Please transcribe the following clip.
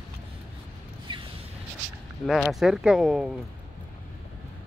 La cerca o